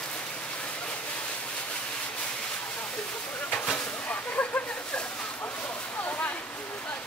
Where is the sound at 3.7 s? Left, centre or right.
Left.